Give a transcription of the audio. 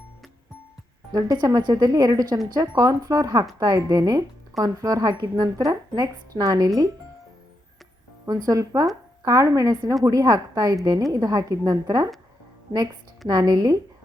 ದೊಡ್ಡ ಚಮಚದಲ್ಲಿ 2 ಚಮಚ ಕಾರ್ನ್ಫ್ಲೋರ್ ಹಾಕ್ತಾ ಇದ್ದೇನೆ. ಕಾರ್ನ್ಫ್ಲೋರ್ ಹಾಕಿದ ನಂತರ ನೆಕ್ಸ್ಟ್ ನಾನಿಲ್ಲಿ ಒಂದು ಸ್ವಲ್ಪ ಕಾಳು ಮೆಣಸಿನ ಹುಡಿ ಹಾಕ್ತಾ ಇದ್ದೇನೆ. ಇದು ಹಾಕಿದ ನಂತರ ನೆಕ್ಸ್ಟ್ ನಾನಿಲ್ಲಿ